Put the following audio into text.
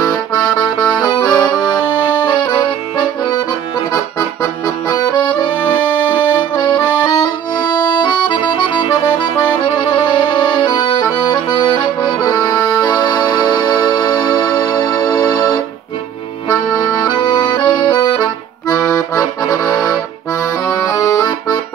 (no speech)